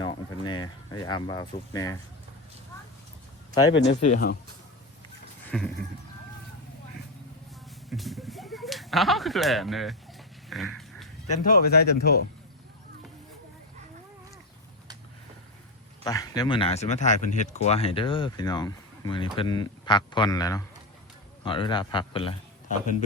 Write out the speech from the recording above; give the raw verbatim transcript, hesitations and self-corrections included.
น้องเพิ่นแน่พยายามบ่าวสุกแน่ ใช้เป็น เอฟ ซี เฮา อ้าวคือแหลนเลย จันโทไปใช้จันโท ไปเดี๋ยวมื้อหน้าสิมาถ่ายเพิ่นเฮ็ดครัวให้เด้อพี่น้องมื้อนี้เพิ่นพักผ่อนแล้วเนาะ ฮอดเวลาพักเพิ่นแล้วถ้าเพิ่น